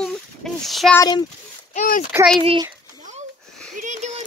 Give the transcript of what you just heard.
And shot him. It was crazy. No, you didn't do it.